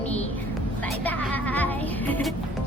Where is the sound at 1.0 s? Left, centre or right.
Centre.